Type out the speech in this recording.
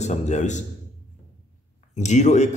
સમજાવીશ. 0 એ.